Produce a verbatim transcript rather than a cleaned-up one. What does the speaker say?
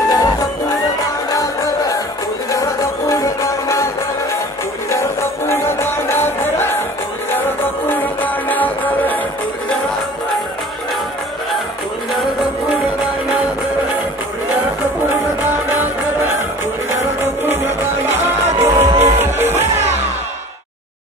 जरा जपून दांडा धर, पोरी जरा जपून दांडा धर, पोरी जरा जपून दांडा धर, पोरी जरा जपून दांडा धर, पोरी जरा पोरी जरा जपून दांडा धर, पोरी जरा जपून दांडा धर, पोरी जरा जपून दांडा धर.